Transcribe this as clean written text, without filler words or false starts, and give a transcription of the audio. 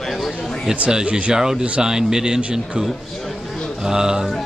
It's a Giugiaro design mid-engine coupe.